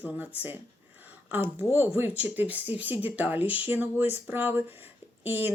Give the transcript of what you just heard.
На це. Або вивчити всі деталі ще нової справи і.